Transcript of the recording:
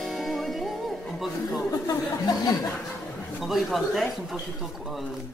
Un poquito. Un poquito antes, un poquito.